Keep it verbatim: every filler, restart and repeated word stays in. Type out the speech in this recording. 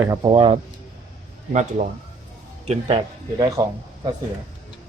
ครับ เพราะว่า น่าจะร้อน เจนแปดเดี๋ยวได้ของถ้าเสีย